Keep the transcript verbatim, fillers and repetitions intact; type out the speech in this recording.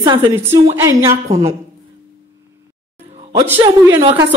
Ɛsiane sɛ ne tiri ho ɛnyɛ akɔnɔ. Ɔkyerɛ mu wie na ɔka sɛ.